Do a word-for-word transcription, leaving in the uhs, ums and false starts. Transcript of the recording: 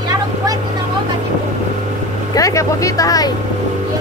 Tiraron fuerte una bomba, tipo. ¿Crees que poquitas hay?